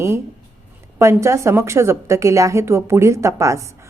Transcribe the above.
पंचासमक्ष जप्त केल्या आहेत व पुढील तपास.